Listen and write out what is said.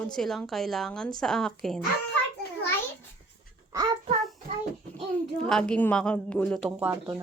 Silang kailangan sa akin. Laging magulo tong kwarto na.